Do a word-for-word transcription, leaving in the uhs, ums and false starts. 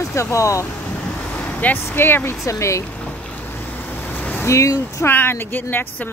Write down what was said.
First of all, that's scary to me. You trying to get next to